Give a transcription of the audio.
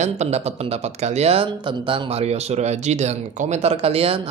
Pendapat-pendapat kalian tentang Mario Suryo Aji dan komentar kalian.